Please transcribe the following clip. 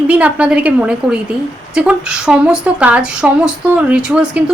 দিন আপনাদেরকে মনে করিয়ে দিই, দেখুন সমস্ত কাজ, সমস্ত রিচুয়ালস কিন্তু।